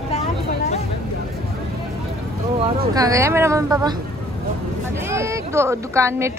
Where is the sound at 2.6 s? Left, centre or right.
Centre.